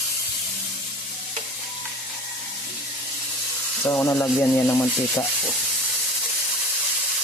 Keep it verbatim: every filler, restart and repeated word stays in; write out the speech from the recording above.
So, nalagyan yan ng mantika.